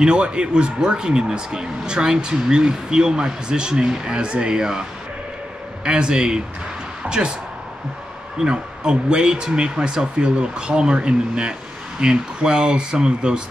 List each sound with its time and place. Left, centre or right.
0.0 s speech: right
5.9 s speech: right
8.4 s speech: right